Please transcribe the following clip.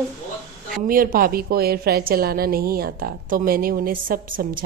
Mummy और भाभी को एयर फ्रायर चलाना नहीं आता, तो मैंने उन्हें सब समझा।